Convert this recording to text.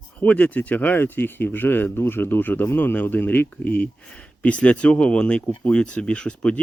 Ходять і тягають їх і вже дуже-дуже давно, не один рік. І після цього вони купують собі щось подібне.